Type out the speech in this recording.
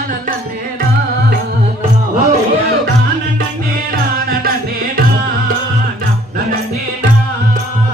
நன்னே நானா. நன்னே நானே.